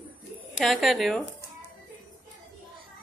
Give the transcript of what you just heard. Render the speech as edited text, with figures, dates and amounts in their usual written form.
क्या कर रहे हो?